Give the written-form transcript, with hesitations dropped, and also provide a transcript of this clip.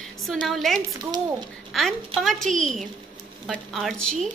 So now let's go and party. But Archie?